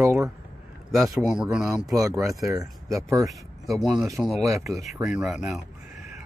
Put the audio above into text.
That's the one we're going to unplug right there. The one that's on the left of the screen right now.